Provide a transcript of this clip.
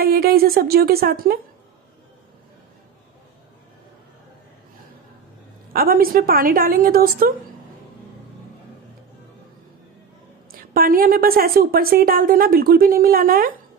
जाइएगा इसे सब्जियों के साथ में। अब हम इसमें पानी डालेंगे दोस्तों। पानी हमें बस ऐसे ऊपर से ही डाल देना, बिल्कुल भी नहीं मिलाना है।